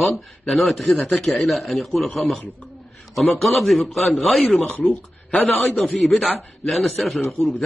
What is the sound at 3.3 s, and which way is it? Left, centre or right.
A man's voice, centre.